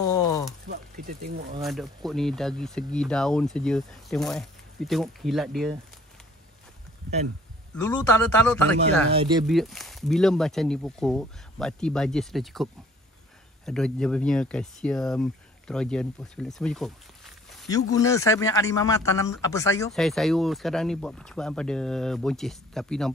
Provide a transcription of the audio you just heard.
Sebab kita tengok ada pokok ni dari segi daun saja. Tengok eh. You tengok kilat dia. Kan? Dulu tak ada taruh, tak ada kilat. Dia bila macam ni pokok, berarti baja sudah cukup. Ada dia punya kalsium, nitrogen, fosfor, semua cukup. You guna saya punya Alimama tanam apa sayur? Saya sayur sekarang ni buat percubaan pada boncis. Tapi